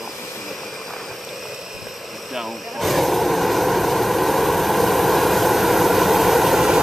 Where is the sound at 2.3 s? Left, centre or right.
Centre.